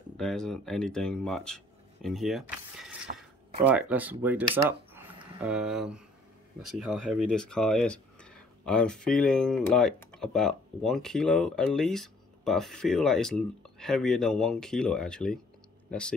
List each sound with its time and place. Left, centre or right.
0.2 s speech: centre
3.1 s a sound: right
3.6 s speech: centre